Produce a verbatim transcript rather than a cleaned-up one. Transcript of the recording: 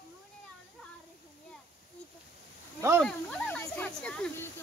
Down.